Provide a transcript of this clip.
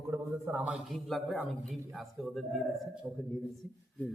করে বলছে স্যার আমার গিফট লাগবে, আমি গিফট আজকে ওদের দিয়ে দিচ্ছি, ওকে দিয়ে দিচ্ছি।